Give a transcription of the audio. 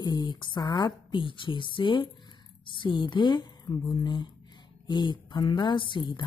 एक साथ पीछे से सीधे बुने, एक फंदा सीधा।